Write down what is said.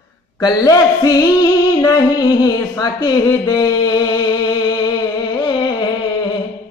کلے سی نہیں سکدے۔